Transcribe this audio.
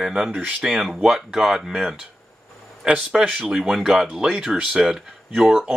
And understand what God meant, especially when God later said, "Your